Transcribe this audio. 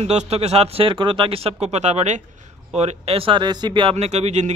दोस्तों के साथ शेयर करो ताकि सबको पता पड़े। और ऐसा रेसिपी आपने कभी ज़िंदगी।